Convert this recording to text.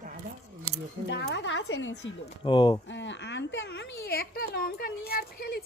দাদা গাছ এনেছিল। ও। আনতে আমি একটা লঙ্কা নিয়ে আর ফেলেছি।